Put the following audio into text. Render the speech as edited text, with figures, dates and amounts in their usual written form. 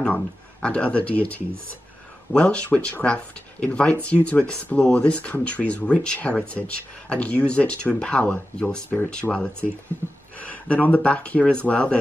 And other deities. Welsh Witchcraft invites you to explore this country's rich heritage and use it to empower your spirituality. Then on the back here as well,